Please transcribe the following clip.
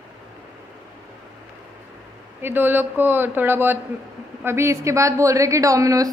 ये दो लोग को थोड़ा बहुत अभी इसके बाद बोल रहे कि डोमिनोज।